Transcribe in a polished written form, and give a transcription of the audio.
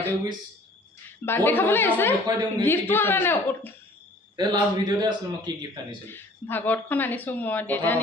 Wish. Birthday খাবলৈ আহিছে। দেখুৱাই দিওঁ। গিফ্টটো অনা নাই। এই লাষ্ট ভিডিঅ'তে আছিলে, মই কি গিফ্ট আনিছিলোঁ। ভাগৱতখন আনিছোঁ মই, দেউতাই।